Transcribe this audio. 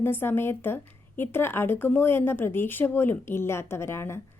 സമയത്ത് ഇത്ര അടുക്കുമോ എന്ന പ്രതീക്ഷ പോലും ഇല്ലാത്തവരാണ്.